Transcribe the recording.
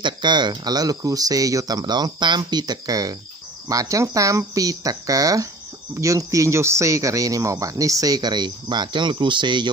តាក័រឥឡូវលោកគ្រូសេយកតែម្ដងតាមពីតាក័របាទអញ្ចឹងតាមពីតាក័រយើងទាញយក C ការ៉េនេះមកបាទនេះ C ការ៉េបាទអញ្ចឹងលោកគ្រូសេយក។